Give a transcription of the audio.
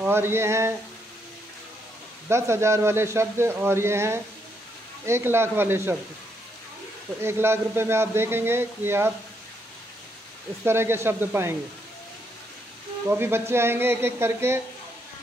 और ये हैं 10,000 वाले शब्द और ये हैं 1 लाख वाले शब्द। तो 1 लाख रुपए में आप देखेंगे कि आप इस तरह के शब्द पाएंगे। तो अभी बच्चे आएंगे एक एक करके।